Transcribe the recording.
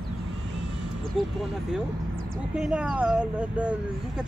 GoPro 9 Hero. وكاينه اللي.